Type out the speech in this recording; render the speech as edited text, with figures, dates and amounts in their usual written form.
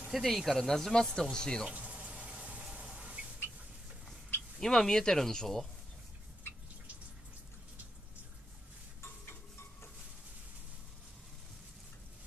手でいいからなじませてほしいの。今見えてるんでしょ？